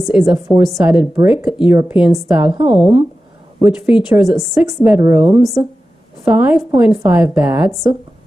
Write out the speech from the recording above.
This is a four-sided brick European-style home which features 6 bedrooms, 5.5 baths,